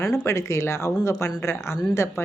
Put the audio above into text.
மரணப்படுக்கையில் அவங்க பண்ணுற அந்த.